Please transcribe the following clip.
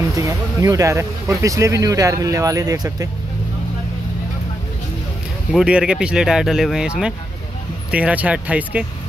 है, new tyre है और पिछले भी न्यू टायर मिलने वाले, देख सकते हैं। गुडईयर के पिछले टायर डले हुए हैं इसमें 13/6/28 के।